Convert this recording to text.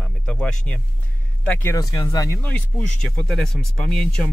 Mamy to właśnie takie rozwiązanie. No i spójrzcie, fotele są z pamięcią.